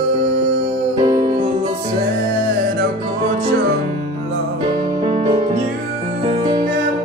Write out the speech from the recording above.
Lo sẽ đau khổ trong lòng, nhưng em.